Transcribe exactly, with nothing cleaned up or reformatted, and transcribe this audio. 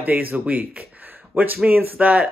Days a week, which means that